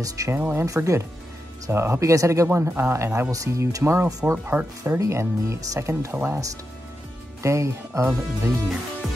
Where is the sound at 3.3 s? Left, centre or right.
Right.